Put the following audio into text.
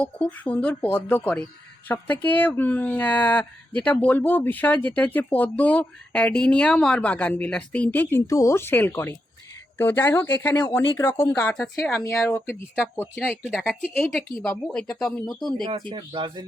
খুব সুন্দর পদ্ম করে। সবথেকে যেটা বলবো বিষয়, যেটা হচ্ছে পদ্ম, অ্যাডিনিয়াম আর বাগান বিলাস, তিনটেই কিন্তু ও সেল করে। তো যাই হোক, এখানে অনেক রকম গাছ আছে, আমি আর ওকে ডিস্টার্ব করছি না, একটু দেখাচ্ছি। এইটা কি বাবু? এটা তো আমি নতুন দেখছি। ব্রাজিল।